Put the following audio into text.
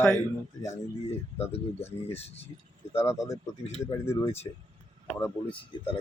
এই মুহূর্তে জানিয়ে দিয়ে তাদেরকে জানিয়ে এসেছি যে তারা তাদের প্রতিবেশীদের বাড়িতে রয়েছে। আমরা বলেছি যে তারা।